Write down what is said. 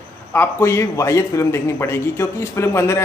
आपको ये वाहियत फिल्म देखनी पड़ेगी, क्योंकि इस फिल्म के अंदर।